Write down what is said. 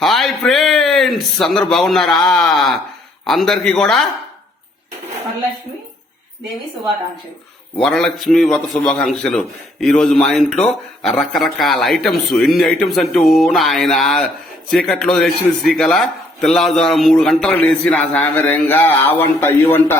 Hi friends, అందరు బాగున్నారా? అందరికీ కూడా వరలక్ష్మి దేవి శుభాకాంక్షలు. వరలక్ష్మి వ్రత శుభాకాంక్షలు. ఈరోజు మా ఇంట్లో రకరకాల ఐటమ్స్, ఎన్ని ఐటమ్స్ అంటే ఓ నాయన చీకట్లో లేచిన శ్రీకళ తెల్లవారుజామున 3 గంటలకు లేచి నా సామరంగా ఆ వంట ఈ వంట.